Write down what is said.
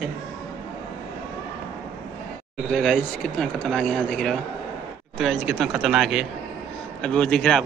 Guys कितना खतरनाक यहाँ दिख रहा है। तो गाइस कितना खतरनाक है, अभी वो दिख रहा है।